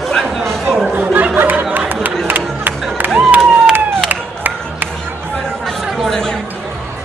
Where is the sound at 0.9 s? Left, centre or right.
Right.